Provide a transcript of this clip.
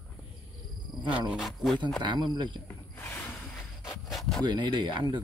Vào cuối tháng 8 âm lịch. Bưởi này để ăn được.